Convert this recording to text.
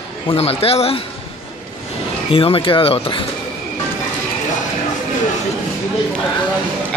Una malteada y no me queda de otra.